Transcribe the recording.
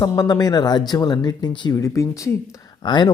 సంబంధమైన రాజ్యములన్నిటి నుంచి విడిపించి ఆయన.